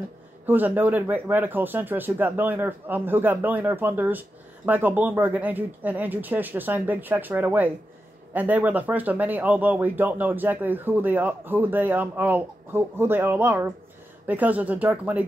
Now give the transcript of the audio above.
Who is a noted radical centrist who got billionaire funders Michael Bloomberg and Andrew Tisch to sign big checks right away. And they were the first of many, although we don't know exactly who they all are, because it's a dark money.